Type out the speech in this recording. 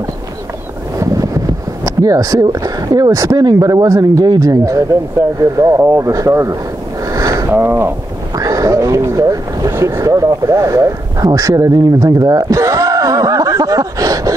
Yes, it was spinning, but it wasn't engaging. Yeah, that doesn't sound good at all. Oh, the starter. Oh. It should start off of that, right? Oh shit, I didn't even think of that.